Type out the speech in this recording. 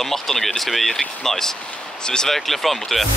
Mattan och grejer. Det ska bli riktigt nice. Så vi ser verkligen fram emot det.